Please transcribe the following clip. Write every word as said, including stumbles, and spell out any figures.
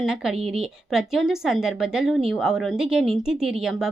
ಕಳೆಯಿರಿ. ಪ್ರತಿಯೊಂದು ಸಂದರ್ಭದಲ್ಲೂ ನೀವು ಅವರೊಂದಿಗೆ ನಿಂತಿದ್ದೀರಿ ಎಂಬ.